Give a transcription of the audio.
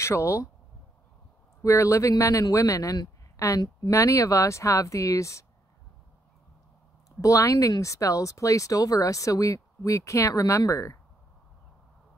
We are living men and women, and many of us have these blinding spells placed over us so we can't remember.